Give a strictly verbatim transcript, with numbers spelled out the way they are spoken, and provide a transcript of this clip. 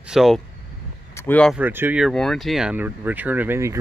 So we offer a two-year warranty on the return of any